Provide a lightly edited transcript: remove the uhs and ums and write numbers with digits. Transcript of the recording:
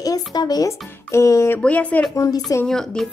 Esta vez voy a hacer un diseño diferente.